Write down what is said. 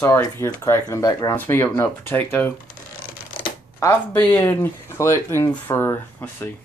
Sorry if you hear the cracking in the background. It's me opening up Protecto. I've been collecting for, let's see,